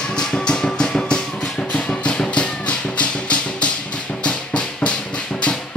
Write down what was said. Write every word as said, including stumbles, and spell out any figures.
(no speech)